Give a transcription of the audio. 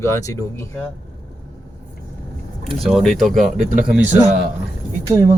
Si Doggy. So dito na kami sa Ito yung mga